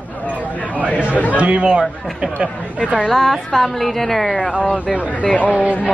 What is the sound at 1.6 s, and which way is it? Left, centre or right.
Speech, centre.